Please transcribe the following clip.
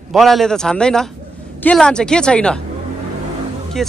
बडाले त छान्दैन। के लान्छ, के छैन? के?